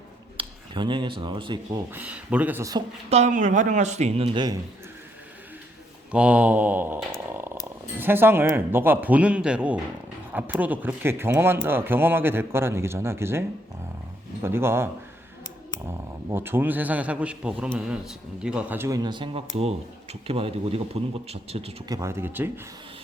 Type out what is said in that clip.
변형해서 나올 수 있고, 모르겠어. 속담을 활용할 수도 있는데 세상을 너가 보는 대로 앞으로도 그렇게 경험한다, 경험하게 될 거란 얘기잖아, 그지? 아, 그러니까 네가 뭐 좋은 세상에 살고 싶어 그러면은 네가 가지고 있는 생각도 좋게 봐야 되고 네가 보는 것 자체도 좋게 봐야 되겠지?